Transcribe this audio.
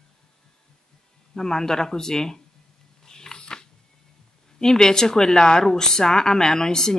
La mandorla così. Invece quella russa a me hanno insegnato.